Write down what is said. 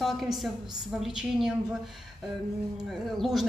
Сталкиваемся с вовлечением в ложное.